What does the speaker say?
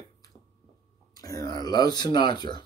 And I love Sinatra.